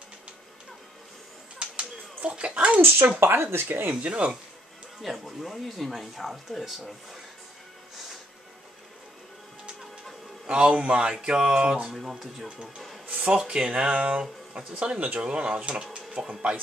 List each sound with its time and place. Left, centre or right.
2.2 s speech: right
2.8 s speech: right
3.9 s speech: right
5.0 s speech: centre
10.4 s speech: right
11.9 s speech: centre
12.4 s speech: right
13.7 s speech: right